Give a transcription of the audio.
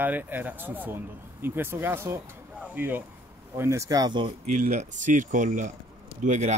Era sul fondo. In questo caso io ho innescato il Circle 2 grammi.